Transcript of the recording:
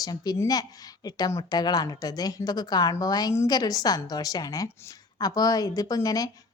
പിന്നെ ഇട്ട മുട്ടകളാണ് കേട്ടോ ഇത്. ഇതൊക്കെ കാണുമ്പോൾ ഭയങ്കര ഒരു സന്തോഷമാണ്. അപ്പോൾ ഇതിപ്പോൾ ഇങ്ങനെ.